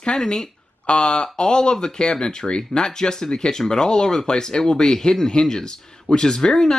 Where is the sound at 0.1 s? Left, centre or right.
Left.